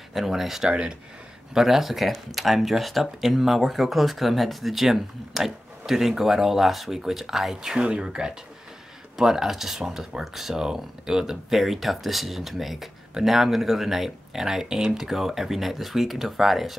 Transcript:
than when I started. But that's okay. I'm dressed up in my workout clothes because I'm headed to the gym. I didn't go at all last week, which I truly regret. But I was just swamped with work, so it was a very tough decision to make. But now I'm going to go tonight, and I aim to go every night this week until Friday. So.